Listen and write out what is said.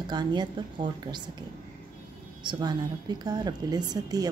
हक़ानियत पर गौर कर सके। सुब्हाना रब्बिका रब्बिल इज़्ज़ति।